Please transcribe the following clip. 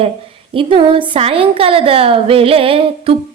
ಇನ್ನು ಸಾಯಂಕಾಲದ ವೇಳೆ ತುಪ್ಪ.